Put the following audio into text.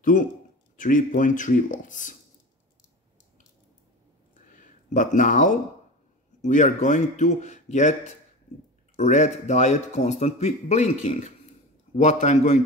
To 3.3 volts. But now we are going to get red diode constantly blinking. What I'm going